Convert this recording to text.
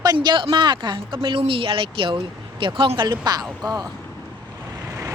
เปิ้ลเยอะมากค่ะ ก็ไม่รู้มีอะไรเกี่ยวข้องกันหรือเปล่าก็